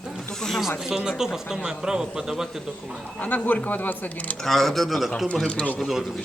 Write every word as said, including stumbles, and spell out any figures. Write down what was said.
І стосовно того, хто має право подавати документи. А на Горького двадцать один. А, да, да, да. Хто має право подавати?